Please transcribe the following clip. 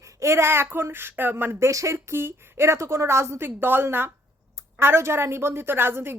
এরা এখন মানে দেশের কি? এরা তো কোনো রাজনৈতিক দল না। আরও যারা নিবন্ধিত রাজনৈতিক।